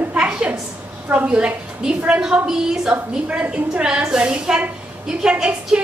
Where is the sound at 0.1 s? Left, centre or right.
Centre.